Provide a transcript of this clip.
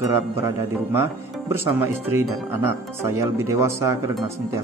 Kerap berada di rumah bersama istri dan anak. Saya lebih dewasa kerana sentiasa.